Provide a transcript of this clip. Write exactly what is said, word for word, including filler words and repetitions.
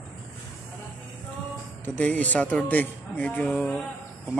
Today is Saturday. Medyo